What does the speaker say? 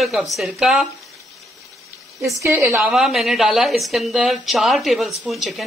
Cup सिरका। इसके अलावा मैंने डाला इसके अंदर 4 टेबलस्पून चिकन।